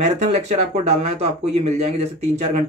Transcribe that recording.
Marathon lecture आपको डालना है तो आपको ये मिल जाएंगे, जैसे 3-4 घंटे।